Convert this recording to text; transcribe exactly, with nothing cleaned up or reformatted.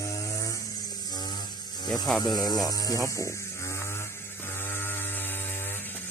เดี๋ยวพาเบิ่งรอบๆที่เขาปลูก